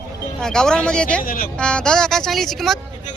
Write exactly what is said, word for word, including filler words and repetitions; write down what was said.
अं, गावरानमध्ये येते. अं, दादा, काय सांगली याची किंमत?